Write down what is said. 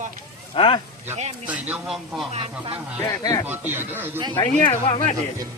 ฮะ อยากได้แนวห้องทองนะครับ มาหา แพ้ พอเตี้ยเด้อ อยู่ ไหนเฮียว่ามาดิ เป็น